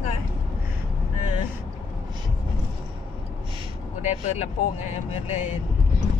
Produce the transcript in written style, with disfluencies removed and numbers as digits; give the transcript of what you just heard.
ไง เออ กูได้เปิดลำโพงไงเหมือนเลย